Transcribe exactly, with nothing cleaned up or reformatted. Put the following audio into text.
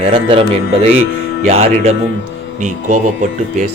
நிரந்தரம் என்பதை யாரிடமும் நீ கோபப்பட்டு பேச.